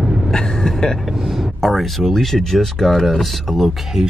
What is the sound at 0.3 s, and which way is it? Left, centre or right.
Vehicle, centre.